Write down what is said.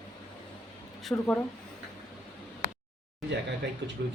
শুরু করো। একা একাই কিছু।